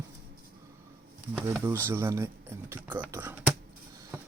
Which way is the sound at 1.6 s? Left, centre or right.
Centre.